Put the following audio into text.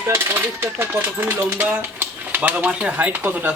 Body structure কতখানি লম্বা, 12 মাসের হাইট কতটা।